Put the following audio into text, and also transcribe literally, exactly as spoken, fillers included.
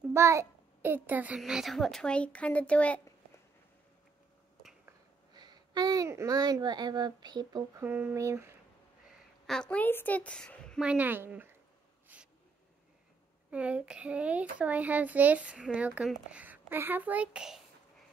But it doesn't matter which way you kind of do it. I don't mind whatever people call me. At least it's my name. Okay, so I have this. Welcome. I have like